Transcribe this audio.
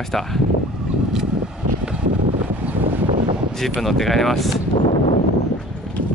ました。ジープ乗って帰ります。